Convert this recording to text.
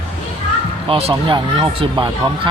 ก็สองอย่างนี้ 60 บาทพร้อมค่า